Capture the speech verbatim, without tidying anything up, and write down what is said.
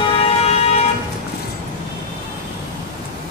(no speech)